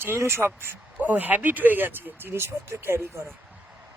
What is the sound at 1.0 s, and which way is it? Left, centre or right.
Speech, right.